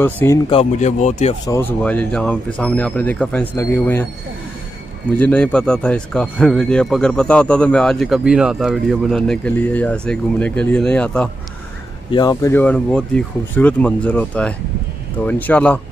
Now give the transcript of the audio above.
Scene का मुझे बहुत ही अफसोस हुआ है, जहाँ पे सामने आपने देखा फेंस लगे हुए हैं, मुझे नहीं पता था इसका। मुझे अगर पता होता तो मैं आज कभी ना आता वीडियो बनाने के लिए या ऐसे घूमने के लिए नहीं आता। यहाँ पे जो है ना बहुत ही खूबसूरत मंज़र होता है। तो इंशाल्लाह।